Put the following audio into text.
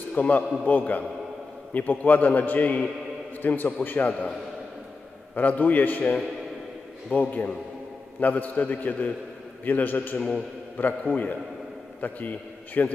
Wszystko ma u Boga, nie pokłada nadziei w tym, co posiada. Raduje się Bogiem, nawet wtedy, kiedy wiele rzeczy mu brakuje. Taki święty